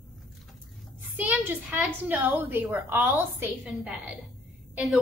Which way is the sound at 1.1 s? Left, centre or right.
Centre.